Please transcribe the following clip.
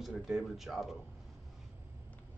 And a David Ojabo.